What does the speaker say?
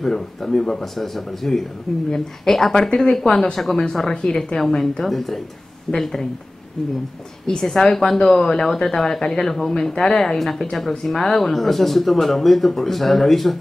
Pero también va a pasar desapercibida, ¿no? Bien. ¿A partir de cuándo ya comenzó a regir este aumento? Del 30. Del 30. Bien. ¿Y se sabe cuándo la otra tabacalera los va a aumentar? ¿Hay una fecha aproximada o no? Ya se toma el aumento porque ya el aviso.